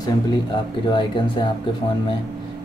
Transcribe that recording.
Simply आपके जो icons हैं आपके फ़ोन में।